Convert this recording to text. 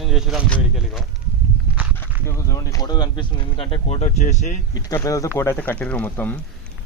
చేసిరు అనుకో ఇటుకెళ్ళి. చూడండి, కోట కనిపిస్తుంది. ఎందుకంటే కోట వచ్చేసి ఇటుక పిల్లలతో కోట అయితే కట్టిర్రు మొత్తం.